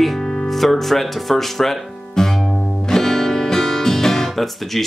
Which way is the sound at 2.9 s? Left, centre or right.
Centre.